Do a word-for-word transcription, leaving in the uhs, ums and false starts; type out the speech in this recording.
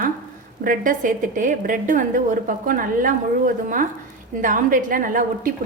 ப்ரெட்டை சேர்த்துட்டு ப்ரெட்டு வந்து ஒரு பக்கம் நல்லா முழுவதுமாக இந்த ஆம்லேட்டில் நல்லா ஒட்டி.